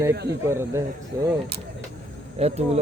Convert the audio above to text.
কি করে দেখছো এতগুলো।